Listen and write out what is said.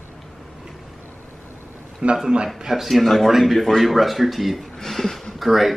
Nothing like Pepsi in the morning before you brush your teeth. Great.